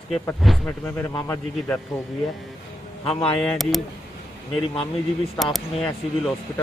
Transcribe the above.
के 25 मिनट में मेरे मामा जी की डेथ हो गई है। हम आए हैं जी, मेरी मामी जी भी स्टाफ में है सिविल हॉस्पिटल।